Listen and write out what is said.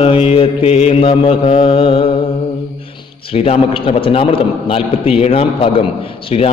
തേ നമഃ. ശ്രീരാമകൃഷ്ണ വചനാമൃതം 47-ാം ഭാഗം.